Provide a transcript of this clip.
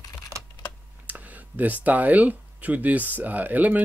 The style to this element.